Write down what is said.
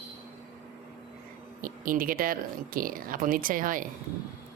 Indicator কি আপন ইচ্ছাই হয়?